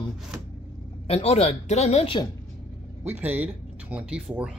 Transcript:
And oh, did I mention we paid $2,400?